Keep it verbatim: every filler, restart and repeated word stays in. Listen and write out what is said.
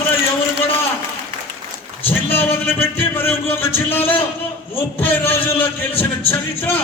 ఎవరు కూడా జిల్లా వదిలిపెట్టి మరి ఇంకొక జిల్లాలో ముప్పై రోజుల్లో గెలిచిన చరిత్ర.